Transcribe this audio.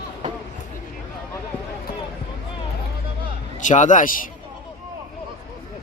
Çağdaş.